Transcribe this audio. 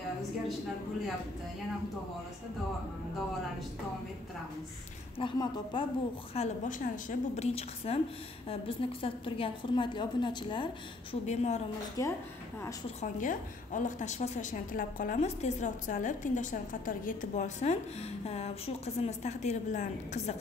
O'zgarishlar bo'lyapti. Yana Xudo xohlasa davolanishni davom ettiramiz. Rahmat, opa, bu hali boshlanishi, bu birinchi qism. Bizni kuzatib turgan hurmatli obunachilar, shu bemorimizga, Ashurxonga Allohdan shifo so'rashni tilab qolamiz. Tezroq tuzalib, tengdoshlari qatoriga yetib borsin. Shu qizimiz taqdiri bilan qiziq.